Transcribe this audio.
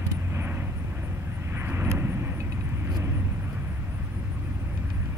(no speech)